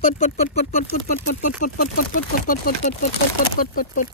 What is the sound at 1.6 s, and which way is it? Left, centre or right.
Speech, left.